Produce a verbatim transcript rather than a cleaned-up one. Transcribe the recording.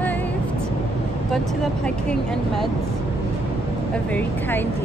Got to the parking and met a very kind